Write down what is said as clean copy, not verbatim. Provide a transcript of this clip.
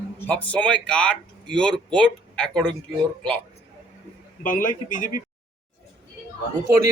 সবসময় cut your coat according to your cloth. বাংলায় কি বিজেপি?